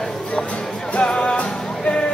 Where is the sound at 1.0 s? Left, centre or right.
Centre.